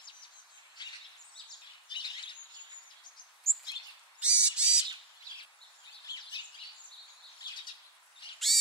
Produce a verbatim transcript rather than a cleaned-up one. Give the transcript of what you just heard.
(no speech)